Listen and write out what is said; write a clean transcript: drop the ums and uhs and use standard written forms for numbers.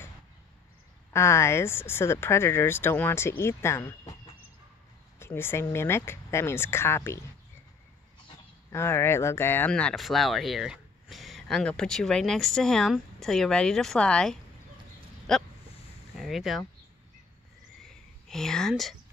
Eyes so that predators don't want to eat them. Can you say mimic? That means copy. All right, little guy, I'm not a flower here. I'm going to put you right next to him till you're ready to fly. Oh, there you go. And